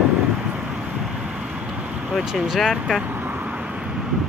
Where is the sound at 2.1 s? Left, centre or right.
Centre.